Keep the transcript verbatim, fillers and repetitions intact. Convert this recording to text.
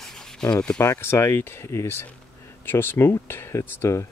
Uh, the back side is just smooth. It's the